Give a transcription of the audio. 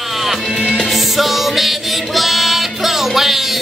So many black away.